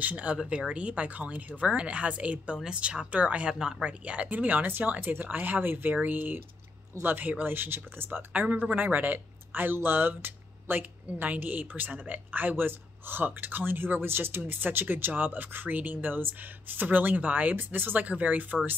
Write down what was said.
Of Verity by Colleen Hoover, and it has a bonus chapter. I have not read it yet. I'm gonna be honest, y'all, and say that I have a very love-hate relationship with this book. I remember when I read it, I loved like 98% of it. I was hooked. Colleen Hoover was just doing such a good job of creating those thrilling vibes. This was like her very first